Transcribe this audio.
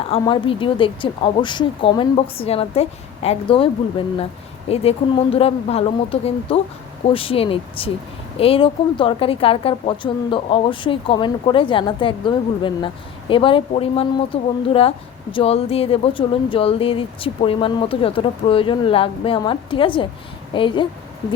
আমার ভিডিও দেখছেন অবশ্যই কমেন্ট বক্সে জানাতে একদমই ভুলবেন না। এই দেখুন বন্ধুরা, আমি ভালো মতো কিন্তু কষিয়ে নিচ্ছি। এই রকম তরকারি কার কার পছন্দ অবশ্যই কমেন্ট করে জানাতে একদমই ভুলবেন না। এবারে পরিমাণ মতো বন্ধুরা জল দিয়ে দেবো। চলুন জল দিয়ে দিচ্ছি পরিমাণ মতো, যতটা প্রয়োজন লাগবে আমার, ঠিক আছে? এই যে।